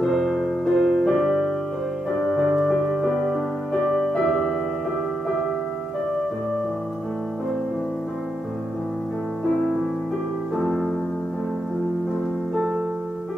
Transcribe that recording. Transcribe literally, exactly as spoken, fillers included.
(no speech)